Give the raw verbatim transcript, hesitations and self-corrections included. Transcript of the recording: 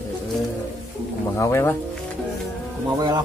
Heeh. Kumaha we lah. Kumaha we lah.